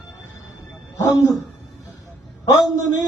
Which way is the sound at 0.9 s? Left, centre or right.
Left.